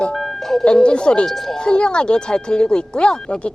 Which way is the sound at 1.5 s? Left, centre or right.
Left.